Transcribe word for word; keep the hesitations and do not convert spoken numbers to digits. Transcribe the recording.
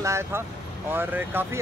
लाया था और काफ़ी।